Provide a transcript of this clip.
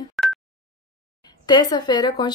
Terça-feira.